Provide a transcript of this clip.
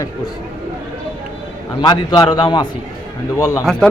করছি। আর মাদি তো আরো দাম আছে, আমি তো বললাম। আচ্ছা।